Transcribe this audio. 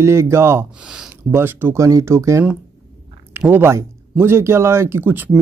मिलेगा, बस टोकन ही टोकन। ओ भाई मुझे क्या लगा कि कुछ।